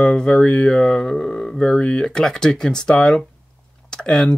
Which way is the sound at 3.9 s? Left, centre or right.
Centre.